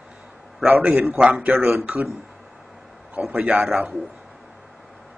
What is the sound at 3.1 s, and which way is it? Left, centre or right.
Speech, right.